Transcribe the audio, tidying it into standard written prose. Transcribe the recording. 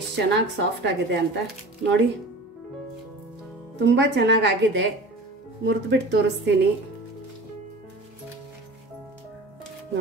ಎಷ್ಟು ಚೆನ್ನಾಗಿ ಸಾಫ್ಟ್ ಆಗಿದೆ ಅಂತ ನೋಡಿ, ತುಂಬ ಚೆನ್ನಾಗಾಗಿದೆ. ಮುರಿದ್ಬಿಟ್ಟು ತೋರಿಸ್ತೀನಿ.